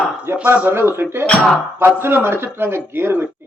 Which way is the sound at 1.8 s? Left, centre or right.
Right.